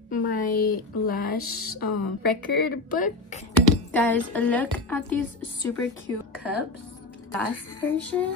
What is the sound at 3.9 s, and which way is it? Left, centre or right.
A woman's voice, centre.